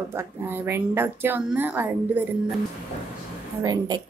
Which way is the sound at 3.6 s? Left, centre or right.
Centre.